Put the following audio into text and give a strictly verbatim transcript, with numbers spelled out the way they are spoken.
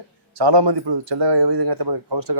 చాలామంది ఇప్పుడు చల్లగా ఏ విధంగా అయితే మనకి కౌన్సిలర్.